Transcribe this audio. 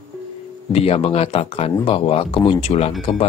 Dia mengatakan bahwa kemunculan kembali